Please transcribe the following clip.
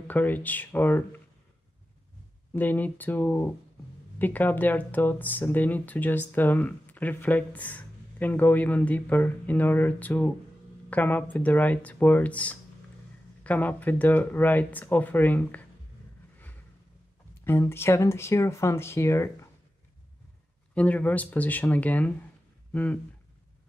Courage, or they need to pick up their thoughts and they need to just reflect and go even deeper in order to come up with the right words, come up with the right offering. And having the Hierophant here in reverse position again,